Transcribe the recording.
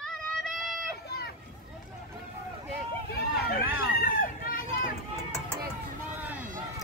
Kick, come on now. Kick, come on.